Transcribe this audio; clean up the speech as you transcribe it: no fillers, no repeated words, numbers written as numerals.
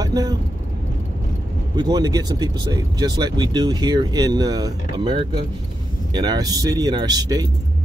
Now? We're going to get some people saved, just like we do here in America, in our city, in our state.